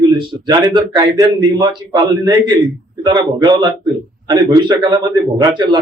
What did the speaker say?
ज्याने जर कायद्या नियमाची पालना नाही केली तर त्यांना भोगावं लागतं आणि भविष्यकालामध्ये भोगाचे.